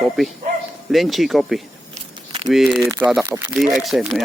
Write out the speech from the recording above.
Coffee. Lenchi Coffee with product of DXM.